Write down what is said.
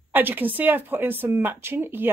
As you can see, I've put in some matching